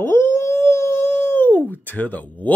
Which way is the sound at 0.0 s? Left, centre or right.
Left.